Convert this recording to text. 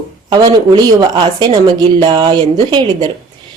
ಅವನು ಉಳಿಯುವ ಆಸೆ ನಮಗಿಲ್ಲ ಎಂದು ಹೇಳಿದರು.